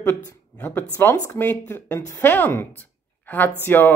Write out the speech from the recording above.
Etwa 20 Meter entfernt hat es ja